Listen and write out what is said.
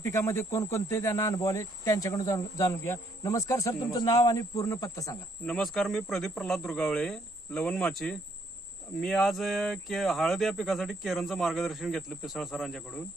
पिकामध्ये कोणकोणते त्यांना अनुभव आले त्यांच्याकडून जाणून घ्या. नमस्कार सर, तुमचं नाव आणि पूर्ण पत्ता सांगा. नमस्कार, मी प्रदीप प्रल्हाद दुर्गावळे, लवणमाची. मी आज हळद या पिकासाठी केरनचं मार्गदर्शन घेतलं पिसाळ सरांच्याकडून.